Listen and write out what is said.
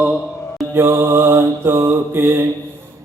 โย สุขี